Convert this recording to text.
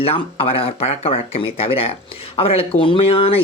எல்லாம் அவரவர் பழக்க வழக்கமே தவிர அவர்களுக்கு உண்மையான.